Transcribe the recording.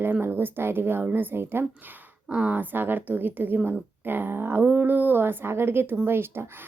ಮಲಗಿಸ್ತಾ ಇದ್ದೀವಿ ಅವಳನ್ನೂ ಸಹಿತ. ಸಾಗರ್ ತೂಗಿ ತೂಗಿ ಮಲಗ್ತಾ, ಅವಳು ಸಾಗರ್ಗೆ ತುಂಬ ಇಷ್ಟ.